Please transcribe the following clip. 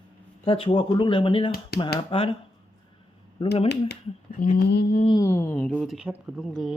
ถ้าชัวร์คุณลุงเรืองมานี่แล้วมาหาป้าแล้ว ลุงเรืองมานี่ ดูสิครับคุณลุงเรื